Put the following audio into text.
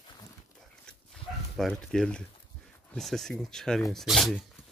Barut geldi. Ne sesini çıkarıyorsun sen diye.